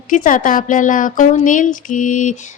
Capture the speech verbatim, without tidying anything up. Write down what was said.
नक्कीच आता आपल्याला कळून येईल की.